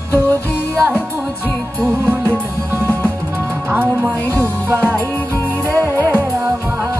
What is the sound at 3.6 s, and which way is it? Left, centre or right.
Music, right.